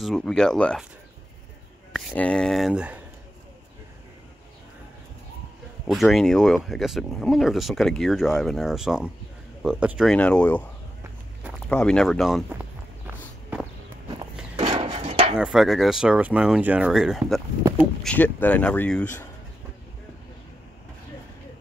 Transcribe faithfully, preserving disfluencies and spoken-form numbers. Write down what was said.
Is what we got left. And we'll drain the oil. I guess it, I wonder if there's some kind of gear drive in there or something. But let's drain that oil. It's probably never done. Matter of fact, I gotta service my own generator. That, oh shit, that I never use.